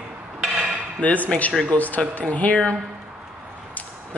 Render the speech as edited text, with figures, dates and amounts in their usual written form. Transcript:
This, make sure it goes tucked in here.